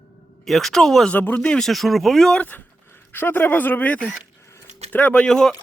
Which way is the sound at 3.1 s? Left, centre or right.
Left.